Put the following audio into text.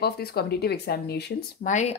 Of these competitive examinations, my